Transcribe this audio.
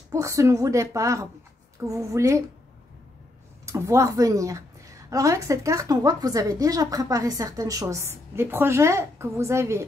Pour ce nouveau départ que vous voulez voir venir. Alors avec cette carte, on voit que vous avez déjà préparé certaines choses. Les projets que vous avez.